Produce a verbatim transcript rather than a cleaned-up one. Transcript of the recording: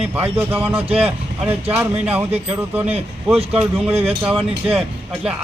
ફાયદો થવાનો છે અને ચાર મહિના સુધી ખેડૂતોની પુષ્કળ ડુંગળી વેચાવાની છે. એટલે.